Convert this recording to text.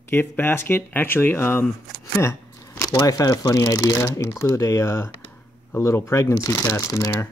Gift basket. Actually, wife had a funny idea. Include a little pregnancy test in there.